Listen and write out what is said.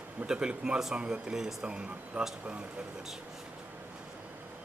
మిట్టపల్లి కుమారస్వామి గారు తెలియజేస్తూ ఉన్నాను, రాష్ట్ర ప్రధాన కార్యదర్శి.